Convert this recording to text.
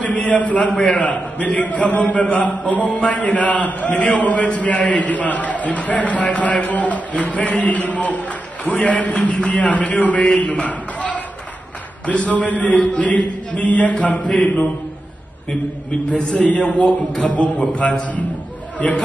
Meyɛ flag bearer, mede nkabom bɛba, ɔmo mma nyinaa, mene ɔmo bɛtumi ayɛ adwuma. Mpɛ mpaepae mu, mpɛ yiyi mu. Woyɛ NPP ni a, mene wo bɛyɛ adwuma. Me so mede meyɛ campaign no, mepɛ sɛ yɛwɔ nkabom wɔ party mu. Yɛka.